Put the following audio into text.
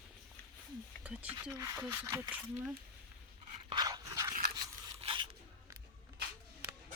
Kadzidełko zobaczymy.